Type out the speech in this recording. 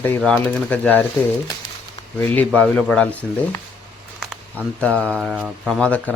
ఈ రాళ్ళు కనుక జారితే వెళ్ళి బావిలో పడాల్సిందే, అంత ప్రమాదకరం.